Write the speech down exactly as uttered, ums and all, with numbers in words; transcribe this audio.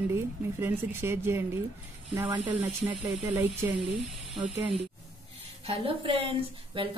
మీ ఫ్రెండ్స్కి షేర్ చేయండి. నా వంటలు నచ్చినట్లయితే లైక్ చేయండి. ఓకే అండి. Hello friends, welcome.